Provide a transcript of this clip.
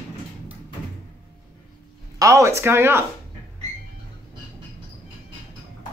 Oh, it's going up.